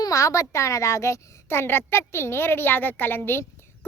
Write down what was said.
ஆபத்தானதாக தன் இரத்தத்தில் நேரடியாக கலந்து.